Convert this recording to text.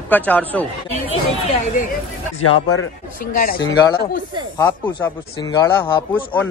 का 400। यहाँ पर सिंगाड़ा, हापुस, हापुस, सिंगाड़ा, हापुस और।